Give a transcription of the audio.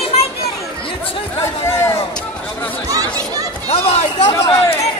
Nie czekaj na niego! Dawaj, dawaj!